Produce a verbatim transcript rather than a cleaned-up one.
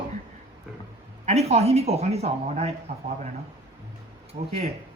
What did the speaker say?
อันนี้ call ฮิมิโกะครั้งที่สองอ๋อได้อาฟอสไปแล้วเนาะ โอเค